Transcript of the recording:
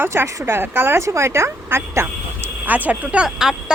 400 টাকা। কালার আছে কয়টা? 8টা। আচ্ছা, টোটাল 8টা।